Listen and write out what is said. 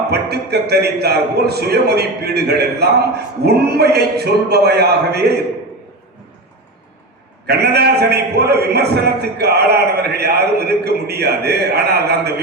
பட்டுக்கத்தரித்தார் போல் சுயமதிப்பீடுகள் எல்லாம் உண்மையை சொல்பவையாகவே இருக்கும். கண்ணதாசனை போல விமர்சனத்துக்கு ஆளானவர்கள் யாரும் இருக்க முடியாது. ஆனால் அந்த